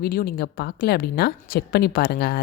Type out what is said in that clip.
Video நீங்கள் பார்க்கல அப்படின்னா செக் பண்ணி பாருங்கள்.